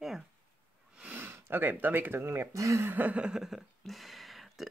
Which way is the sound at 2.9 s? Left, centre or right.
Right.